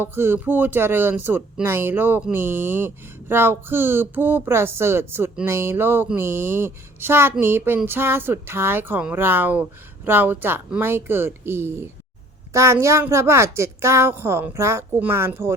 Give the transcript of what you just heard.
คือผู้เจริญสุดในโลกนี้ เราคือผู้ประเสริฐสุดในโลกนี้ ชาตินี้เป็นชาติสุดท้ายของเรา เราจะไม่เกิดอีก การย่างพระบาทเจ็ดก้าวของพระกุมารโพ